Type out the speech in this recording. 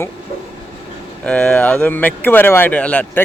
അത് മെക്ക് പരമായിട്ട് അല്ല,